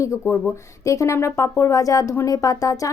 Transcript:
করব। তো এখানে আমরা পাঁপড় ভাজা, ধনে পাতা।